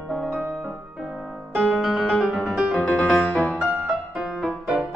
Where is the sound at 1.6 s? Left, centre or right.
Centre.